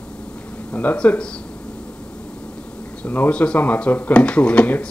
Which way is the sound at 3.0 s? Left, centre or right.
Left.